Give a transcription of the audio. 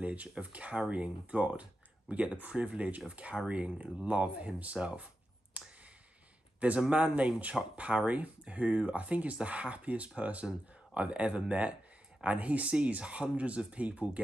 Of carrying God. We get the privilege of carrying love himself. There's a man named Chuck Parry who I think is the happiest person I've ever met, and he sees hundreds of people get